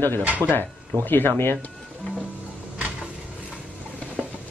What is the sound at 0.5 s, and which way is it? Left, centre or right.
Speech, left.